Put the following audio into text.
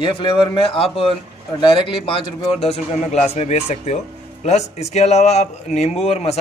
ये फ्लेवर में आप डायरेक्टली 5 रुपये और 10 रुपये में ग्लास में बेच सकते हो। प्लस इसके अलावा आप नींबू और मसाला।